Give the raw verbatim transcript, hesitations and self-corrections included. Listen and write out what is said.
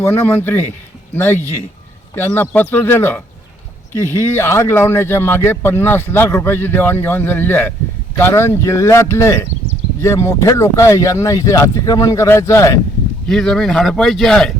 वनमंत्री नाईकजी यांना पत्र दिलं की ही आग लावण्याच्या मागे पन्नास लाख रुपयाची देवाणघेवाण झालेली आहे, कारण जिल्ह्यातले जे मोठे लोक आहे यांना इथे अतिक्रमण करायचं आहे, ही जमीन हडपायची आहे.